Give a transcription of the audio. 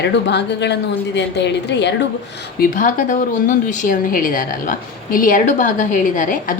ಎರಡು ಭಾಗಗಳನ್ನು ಹೊಂದಿದೆ ಅಂತ ಹೇಳಿದರೆ ಎರಡು ವಿಭಾಗದವರು ಒಂದೊಂದು ವಿಷಯವನ್ನು ಹೇಳಿದಾರಲ್ವ. ಇಲ್ಲಿ ಎರಡು ಭಾಗ ಹೇಳಿದ್ದಾರೆ. ಅದು.